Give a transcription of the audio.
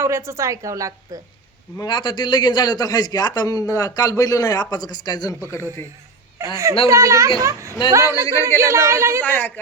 नवऱ्याचंच ऐकावं लागतं. मग आता ते लगीन झालं तर आहेच की. आता काल बैल नाही आपाचं कसं काय जनपकड होते. हा, नवऱ्याच्या घरी गेलं नाही, नवऱ्याच्या घरी गेल्या नवऱ्याचंच.